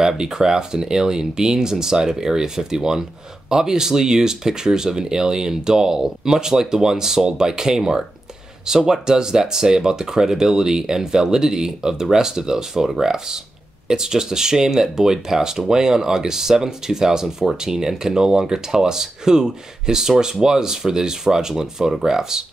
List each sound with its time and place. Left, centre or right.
0.2 s speech: right